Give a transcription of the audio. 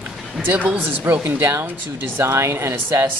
DIBELS is broken down to design and assess.